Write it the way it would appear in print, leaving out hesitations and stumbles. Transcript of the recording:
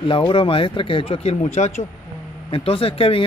La obra maestra que ha hecho aquí el muchacho. Entonces, Kevin,